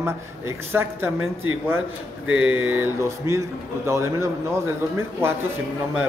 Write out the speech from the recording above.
Exactamente igual del 2000, no, del 2004, si no me